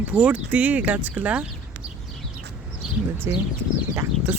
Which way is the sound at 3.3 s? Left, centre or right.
Right.